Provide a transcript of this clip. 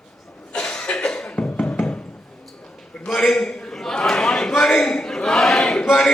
Good morning. Good morning. Good morning.